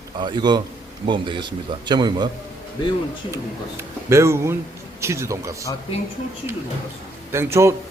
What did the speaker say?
아, 이거 먹으면 되겠습니다. 제목이 뭐야? 매운 치즈 돈가스. 매운 치즈 돈가스. 아, 땡초 치즈 돈가스. 땡초.